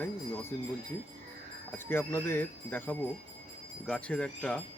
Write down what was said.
আমি অসীম বলছি। আজকে আপনাদের দেখাবো গাছের একটা